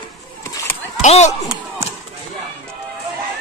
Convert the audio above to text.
Out.